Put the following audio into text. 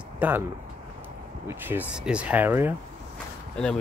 Dan, which is hairier. And then